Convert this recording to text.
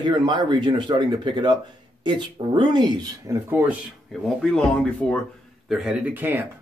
Here in my region are starting to pick it up. It's Roonies. And of course, it won't be long before they're headed to camp.